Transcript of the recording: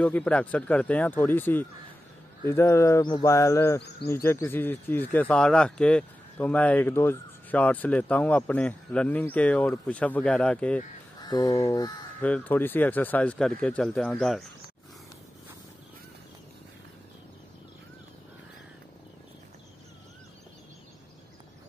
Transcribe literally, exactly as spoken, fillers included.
की प्रैक्टिस करते हैं थोड़ी सी। इधर मोबाइल नीचे किसी चीज़ के साथ रख के तो मैं एक दो शॉट्स लेता हूँ अपने रनिंग के और पुशअप वगैरह के, तो फिर थोड़ी सी एक्सरसाइज करके चलते हैं घर।